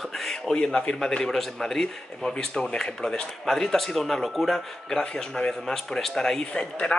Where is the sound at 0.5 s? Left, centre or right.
Centre.